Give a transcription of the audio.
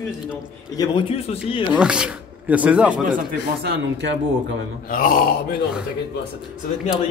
Dis donc. Et il y a Brutus aussi. Il y a César peut-être. Moi, ça me fait penser à un nom de cabot quand même. Oh, mais non, mais t'inquiète pas, ça va être merveilleux.